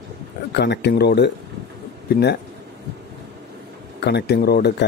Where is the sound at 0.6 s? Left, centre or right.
Left.